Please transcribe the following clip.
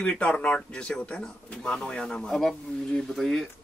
It or not, जैसे होता है ना, मानो या ना मानो। अब आप मुझे बताइए।